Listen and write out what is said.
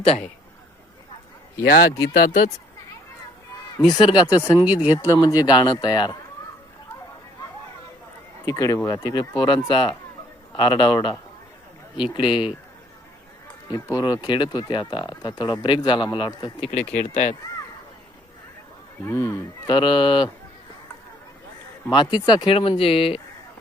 आहे. या गीतातच निसर्गाचं संगीत घेतलं म्हणजे गाणं तयार. तिकडे बघा, तिकडे पोरांचा आरडाओरडा, इकडे हे पोरं खेळत होते. आता आता थोडा ब्रेक झाला मला वाटतं, तिकडे खेळतायत. तर मातीचा खेळ म्हणजे.